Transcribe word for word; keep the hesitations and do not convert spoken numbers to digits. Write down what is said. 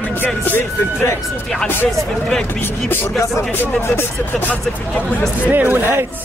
من جاري سيف في ال track، صوتي على ال bass في ال track بيجيب orgasm، كأن ال lyrics بتتغزل في ال kick وال snare وال hats.